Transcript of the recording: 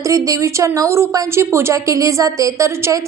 देवीच्या 9 रूपांची पूजा केली जाते, तर चैत्र.